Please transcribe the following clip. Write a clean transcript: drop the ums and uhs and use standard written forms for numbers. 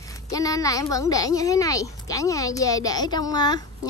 Cho nên là em vẫn để như thế này. Cả nhà về để trong nhà.